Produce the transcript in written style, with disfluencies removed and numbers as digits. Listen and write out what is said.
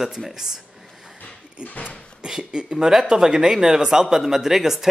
הטמאות. מען רעדט דא וועגן איינער וואס האלט ביי די מדריגת.